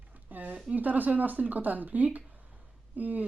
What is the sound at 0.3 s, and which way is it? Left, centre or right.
Speech, right.